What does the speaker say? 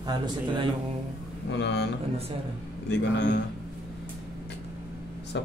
Halos ito na yung Wala na. ano, sir. Hindi ko na. Sa